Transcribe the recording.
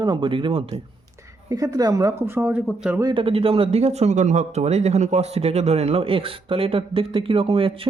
90 ডিগ্রির মধ্যে। এক্ষেত্রে আমরা খুব সহজে করতে পারবো। এটাকে যদি আমরা দ্বিঘাত সমীকরণ ভাবতে পারি, যেখানে কস থিটাকে ধরে নিলাম এক্স, তাহলে এটা দেখতে কীরকম হয়ে যাচ্ছে?